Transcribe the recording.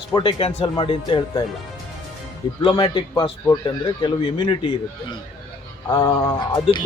ಪಾಸ್ಪೋರ್ಟೇ cancel ಮಾಡಿ ಅಂತ ಹೇಳ್ತಾ ಇಲ್ಲ. ಡಿಪ್ಲೊಮ್ಯಾಟಿಕ್ ಪಾಸ್ಪೋರ್ಟ್ ಅಂದರೆ ಕೆಲವು ಇಮ್ಯುನಿಟಿ ಇರುತ್ತೆ. ಅದಕ್ಕೆ.